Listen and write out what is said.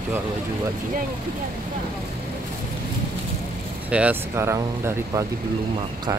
Jual baju-baju. Saya sekarang dari pagi belum makan.